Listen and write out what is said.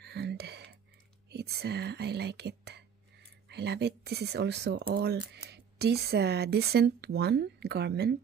And it's I like it. I love it. This is also all this decent one garment.